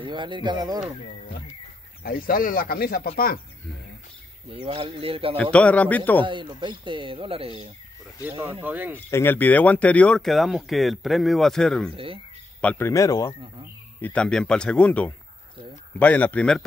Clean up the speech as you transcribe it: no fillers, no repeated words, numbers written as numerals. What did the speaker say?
Ahí va a salir el ganador. Ahí sale la camisa, papá. Y ahí va a salir el ganador. Entonces, Rambito, y los $20. Por aquí todo bien. En el video anterior quedamos que el premio iba a ser para el primero, ¿va? Y también para el segundo. Sí. Vaya, en la primera